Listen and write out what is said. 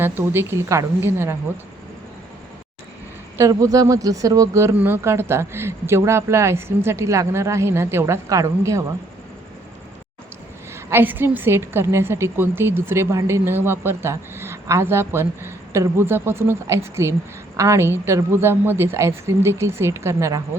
तो देखील काढून घेणार आहोत. टरबुजामधील सर्व गर न काढता जेवढा आपला आईस्क्रीमसाठी लागणार आहे ना तेवढाच काढून घ्यावा. Ice cream set करण्यासाठी कोणतेही दुसरे भांडे न वापरता आज आपण टरबुजापासूनच आईस्क्रीम आणि टरबुजामध्येच आईस्क्रीम देखील सेट करणार आहोत.